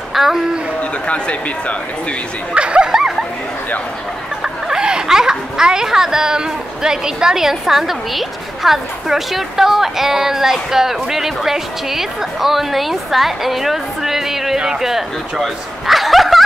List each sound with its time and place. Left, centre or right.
0.1 s speech: centre
1.0 s speech: centre
2.5 s speech: centre
2.9 s a sound: centre
4.4 s a child's voice: centre